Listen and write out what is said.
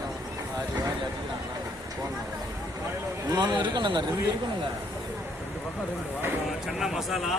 வாரி வாரி அடிக்கிறாங்க. போகணும். இன்னொன்று இருக்கணுங்க, ரெண்டு இருக்கணுங்க, ரெண்டு பக்கம் ரெண்டு. சன்னா மசாலா.